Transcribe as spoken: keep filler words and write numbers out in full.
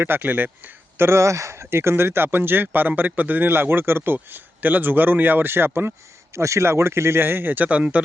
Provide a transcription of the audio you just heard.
टाकलेलं आहे. तर एकंदरीत आपण जे पारंपरिक पद्धतीने लागवड करतो त्याला झुगारून यावर्षी आपण अशी लागवड केलेली आहे. याच्यात अंतर.